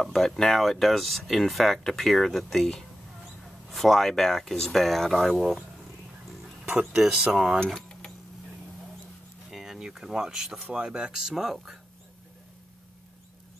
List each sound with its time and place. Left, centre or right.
0.0 s speech: centre
6.9 s speech: centre
9.5 s speech: centre